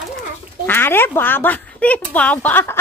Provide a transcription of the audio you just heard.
আরে বাবা রে বাবা।